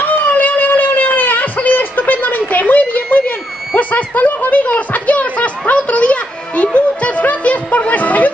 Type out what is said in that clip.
¡Ole, ole, ole, ole, ole! Ha salido estupendamente. Muy bien, muy bien. Pues hasta luego, amigos. Adiós, hasta otro día. Y muchas gracias por vuestra ayuda.